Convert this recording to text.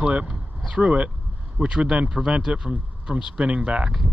Clip through it, which would then prevent it from spinning back.